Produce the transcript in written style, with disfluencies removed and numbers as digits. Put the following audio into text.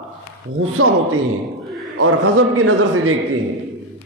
गुस्सा होते हैं और गज़ब की नज़र से देखते हैं।